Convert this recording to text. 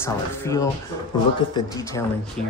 Solid feel. Look at the detailing here.